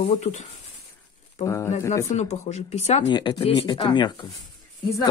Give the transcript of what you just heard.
Вот тут на цену похоже. 50, не, это 10, мерка. Не знаю.